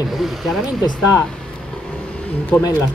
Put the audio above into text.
Quindi chiaramente sta in com'è la